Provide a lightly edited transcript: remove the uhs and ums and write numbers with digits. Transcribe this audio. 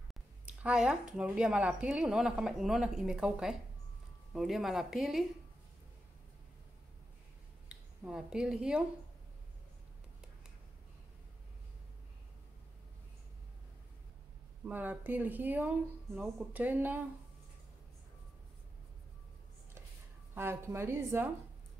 Haya, tunarudia mara ya pili. Unaona kama unaona imekauka eh? Tunarudia mara ya pili. Mara ya pili hiyo. Mara ya pili hiyo, na huku tena. Haya, ukimaliza.